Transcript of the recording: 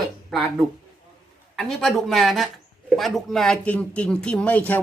ปลาดุก อันนี้ปลาดุกนานะปลาดุกนาจริง ๆ ที่ไม่ใช่